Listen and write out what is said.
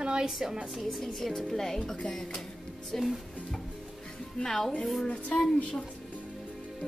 Can I sit on that seat? It's easier to play. Okay. So, Mal. They will return shortly.